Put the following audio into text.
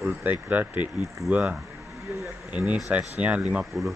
Ultegra DI2. Ini size-nya 50